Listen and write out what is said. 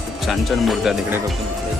छान छान मूर्त्या आहेत इकडे. बघतो.